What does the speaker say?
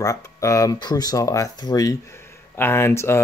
Wrap, Prusa i3, and